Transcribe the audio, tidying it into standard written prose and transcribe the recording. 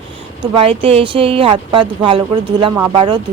তো বাড়িতে এসেই হাত পা ভালো করে ধুলাম আবারও।